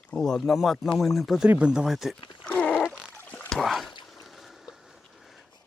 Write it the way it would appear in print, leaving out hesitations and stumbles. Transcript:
Ладно, мат нам і не потрібен, давайте. Опа.